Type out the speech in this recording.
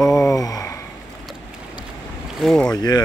Oh yeah.